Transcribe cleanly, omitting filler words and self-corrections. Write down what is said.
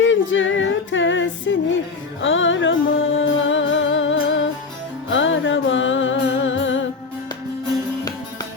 Ötesini arama, arama.